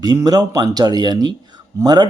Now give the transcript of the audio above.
भीमराव पांचाळे यांनी मराठी.